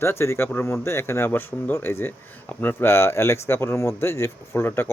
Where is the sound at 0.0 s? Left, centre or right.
Left.